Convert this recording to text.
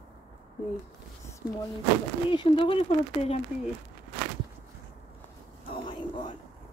Small. এই সুন্দর করে ফটো শান্তি। Oh my God.